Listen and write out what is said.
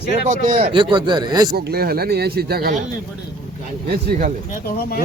71. 71, 80 કોક લે હલે ને 80 ચા ખાલે, 80 ખાલે.